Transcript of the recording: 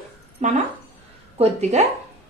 మనం కొద్దిగా